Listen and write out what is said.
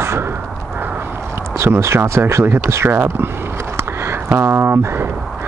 Some of the shots actually hit the strap.